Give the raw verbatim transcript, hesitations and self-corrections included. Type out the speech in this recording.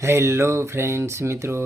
Hello friends, મિત્રો.